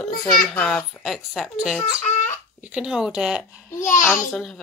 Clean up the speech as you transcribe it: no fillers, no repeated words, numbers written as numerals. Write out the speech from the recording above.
Amazon have accepted. You can hold it. Yay. Amazon have